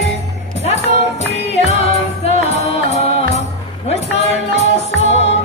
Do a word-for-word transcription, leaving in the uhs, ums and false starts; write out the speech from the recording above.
La confianza no está en los hombres.